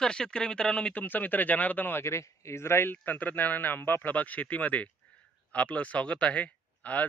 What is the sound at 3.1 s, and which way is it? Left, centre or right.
Speech, left.